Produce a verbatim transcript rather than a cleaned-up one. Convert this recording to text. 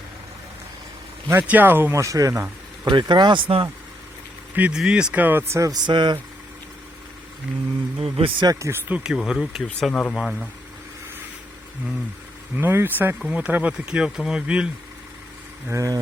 На тягу машина прекрасна. Підвіска, оце все м, без всяких стуків, грюків, все нормально. М, Ну і все, кому треба такий автомобіль. Е,